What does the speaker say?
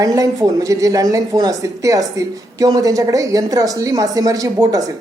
Landline phone म्हणजे जे landline phone असतील ते असतील किंवा मग त्यांच्याकडे यंत्र असलेली मासेमारीची बोट असेल.